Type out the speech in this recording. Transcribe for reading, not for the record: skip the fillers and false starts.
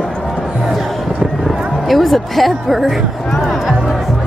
It was a pepper.